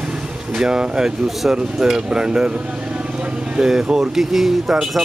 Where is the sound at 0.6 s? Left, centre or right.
Right.